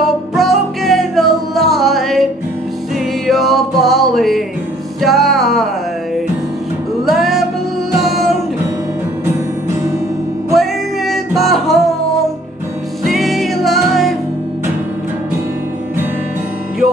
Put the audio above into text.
Broken alive, to see your falling side. Lamb alone, where is my home? To see life.